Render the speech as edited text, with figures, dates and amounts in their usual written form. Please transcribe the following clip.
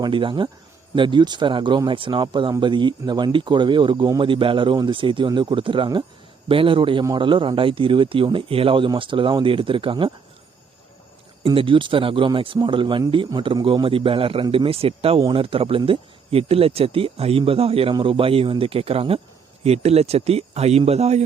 வண்டி தாங்க. இந்த டியூட்ஸ் ஃபேர் அக்ரோமேக்ஸ் 4050 இந்த வண்டி கூடவே ஒரு கோமதி பேலரும் வந்து சேர்த்து வந்து கொடுத்துட்றாங்க. பேலருடைய மாடலும் 2021 ஏழாவது மாதத்தில் தான் வந்து எடுத்திருக்காங்க. இந்த டியூட்ஸ் fair Agromax model வண்டி மற்றும் கோமதி பேலர் ரெண்டுமே செட்டாக ஓனர் தரப்புலேருந்து 8,50,000 ரூபாயை வந்து கேட்குறாங்க. 8,50,000.